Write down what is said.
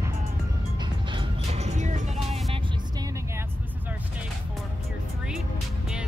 The pier that I am actually standing at, so this is our stake for Pier 3, is